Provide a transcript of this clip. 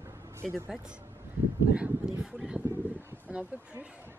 Et de pâtes. Voilà, on est full. On n'en peut plus.